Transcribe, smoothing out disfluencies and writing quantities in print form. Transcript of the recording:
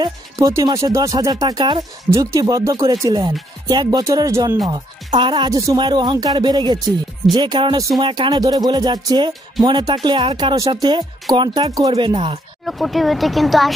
প্রতি মাসে 10,000 টাকার যুক্তিবদ্ধ করেছিলেন এক বছরের জন্য। আর আজ সুমাইয়ার অহংকার বেড়ে গেছে, যে কারণে সুমাইয়া কানে ধরে বলে যাচ্ছে মনে থাকলে আর কারোর সাথে কন্ট্যাক্ট করবে না। কোটিপতি কিন্তু।